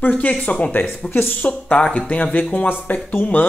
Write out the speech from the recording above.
Por que que isso acontece? Porque sotaque tem a ver com o aspecto humano.